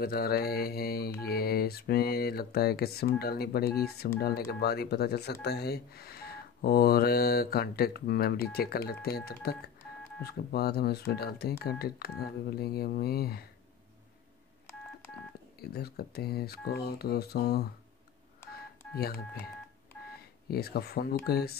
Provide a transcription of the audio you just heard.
बता रहे हैं ये इसमें लगता है कि सिम डालनी पड़ेगी, सिम डालने के बाद ही पता चल सकता है। और contact memory check कर लेते हैं तब तक, उसके बाद हम इसमें डालते हैं कॉन्टैक्ट, कहाँ पे मिलेंगे हमें, इधर करते हैं इसको। तो दोस्तों यहाँ पे ये इसका फ़ोन बुक है।